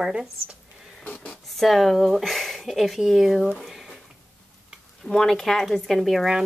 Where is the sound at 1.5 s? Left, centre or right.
Centre.